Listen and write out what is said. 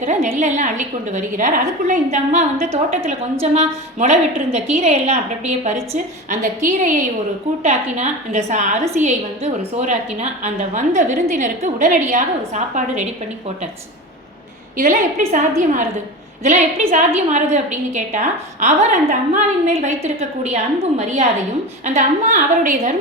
நெல்லெல்லாம் அள்ளி கொண்டு வருகிறார். அதுக்குள்ளே இந்த அம்மா வந்து தோட்டத்தில் கொஞ்சமாக முளை விட்டிருந்த கீரையெல்லாம் அப்படி அப்படியே பறித்து அந்த கீரையை ஒரு கூட்டாக்கினா, இந்த அரிசியை வந்து ஒரு சோறாக்கினா, அந்த வந்த விருந்தினருக்கு உடனடியாக ஒரு சாப்பாடு ரெடி பண்ணி போட்டாச்சு. இதெல்லாம் எப்படி சாத்தியமாறுது? இதெல்லாம் எப்படி சாத்தியமாறுது அப்படின்னு கேட்டால், அவர் அந்த அம்மாவின் மேல் வைத்திருக்கக்கூடிய அன்பும் மரியாதையும், அந்த அம்மா அவருடைய தர்ம